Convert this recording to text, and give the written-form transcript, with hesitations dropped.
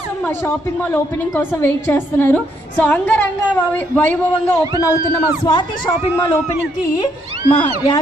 మా shopping mall opening కోసం wait చేస్తున్నారు. సో అంగరంగ వైభవంగా ఓపెన్ అవుతున్న మా స్వాతి షాపింగ్ మాల్ ఓపెనింగ్కి మా.